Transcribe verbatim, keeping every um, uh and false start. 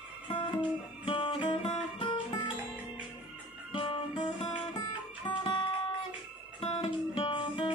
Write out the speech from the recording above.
(no speech)